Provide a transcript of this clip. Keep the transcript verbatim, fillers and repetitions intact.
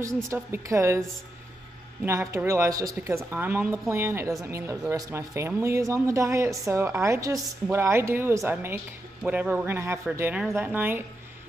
And stuff, because you know, I have to realize just because I'm on the plan, it doesn't mean that the rest of my family is on the diet. So I just, what I do is I make whatever we're gonna have for dinner that night.